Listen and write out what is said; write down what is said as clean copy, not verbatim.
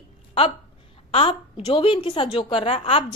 अब आप जो भी इनके साथ जो कर रहा है, आप।